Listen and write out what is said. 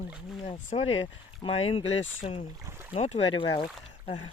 Sorry, my English not very well.